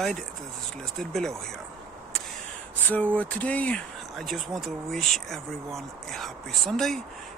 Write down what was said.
That is listed below here. So today I just want to wish everyone a happy Sunday.